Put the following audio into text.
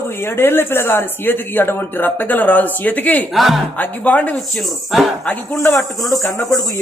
7 ఏళ్ల పిల్లగాని చేతికి అటువంటి రత్నగల రాజు చేతికి అగ్గిబాండం ఇచ్చిండ్రు. అగ్గికుండ పట్టుకున్నాడు కన్న కొడుకు.